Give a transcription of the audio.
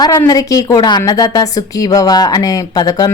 వారందరికీ కూడా అన్నదాత సుఖీభవ అనే పథకం.